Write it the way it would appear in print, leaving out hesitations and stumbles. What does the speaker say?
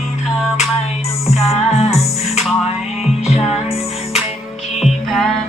เธอไม่ต้องการปล่อยให้ฉันเป็นขี้แพ้